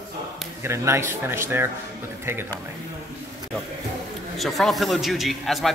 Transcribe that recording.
Get a nice finish there with the Tegatana. So from a pillow juji, as my